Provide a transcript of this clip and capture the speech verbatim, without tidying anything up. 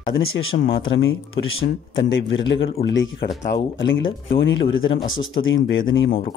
അതിനുശേഷം മാത്രമേ പുരുഷൻ തൻ്റെ വിരലുകൾ ഉള്ളിലേക്ക് കടത്താവൂ. അല്ലെങ്കിൽ യോനിയിൽ ഒരുതരം അസ്വസ്ഥതയും വേദനയും അവർക്ക്.